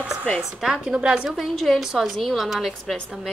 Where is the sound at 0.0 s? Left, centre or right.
Centre.